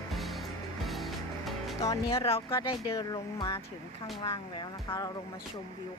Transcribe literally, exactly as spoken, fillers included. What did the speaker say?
ตอนนี้เราก็ได้เดินลงมาถึงข้างล่างแล้วนะคะ เราลงมาชมวิว